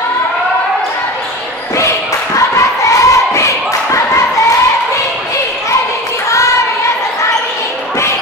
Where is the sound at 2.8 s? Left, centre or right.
Left.